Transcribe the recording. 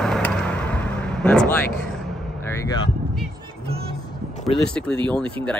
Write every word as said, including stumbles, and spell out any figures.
That's Mike. There you go. Realistically, the only thing that I